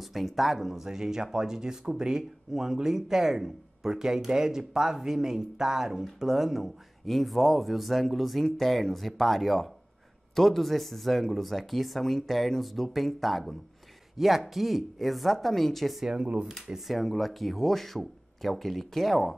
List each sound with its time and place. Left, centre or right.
0.1 s speech: centre
16.1 s speech: centre
16.4 s speech: centre